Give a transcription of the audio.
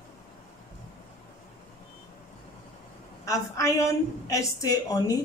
I've ironed Estay on it.